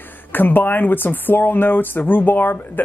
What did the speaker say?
Combined with some floral notes, the rhubarb.